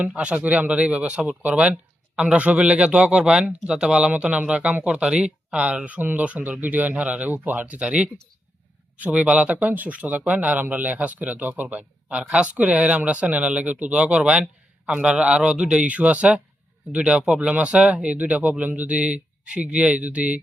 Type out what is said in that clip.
আশা করি আমরা এইভাবে সাপোর্ট করবেন, আমরা সবের লেগে দোয়া করবেন যাতে ভালো মতন আমরা কাম করতারি আর সুন্দর সুন্দর ভিডিও হারারে উপহার দিতারি। সবাই ভালো থাকবেন, সুস্থ থাকবেন, আর আমরা লেখাস করে দোয়া করবেন। আর খাস করে এর আমরা চ্যানেলের লেগে একটু দোয়া করবেন। আমরা আরো দুইটা ইস্যু আছে, দুইটা প্রবলেম আছে। এই দুইটা প্রবলেম যদি শীঘ্রই যদি।